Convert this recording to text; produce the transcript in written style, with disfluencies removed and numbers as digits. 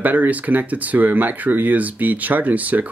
Battery is connected to a micro USB charging circuit.